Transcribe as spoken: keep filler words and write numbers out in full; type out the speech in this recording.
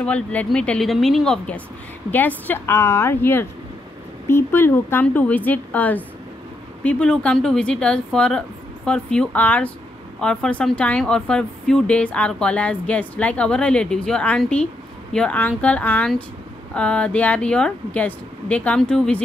Of all, let me tell you the meaning of guest. Guests are here people who come to visit us. People who come to visit us for for few hours or for some time or for few days are called as guests. Like our relatives, your auntie, your uncle, aunt, uh, they are your guests. They come to visit.